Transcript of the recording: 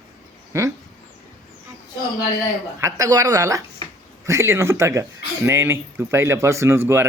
हं? आता गोरा झाला, पहिले नव्हता का? नाही नाही, तू पहिल्यापासूनच गोरा.